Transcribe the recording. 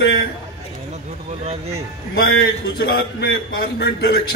मैं गुजरात में parliament election.